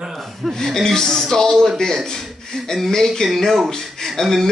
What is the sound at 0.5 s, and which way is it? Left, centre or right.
Speech, centre.